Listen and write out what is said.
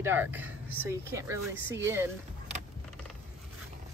Dark, so you can't really see in.